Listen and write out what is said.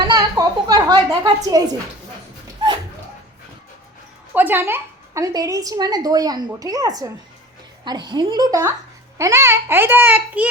না ক প্রকার হয় দেখাচ্ছি, এই যে ও জানে আমি বেরিয়েছি মানে দই আনবো, ঠিক আছে। আর হেংলুটা এনে এই দেখ কি।